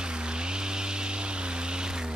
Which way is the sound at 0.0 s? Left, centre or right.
Right.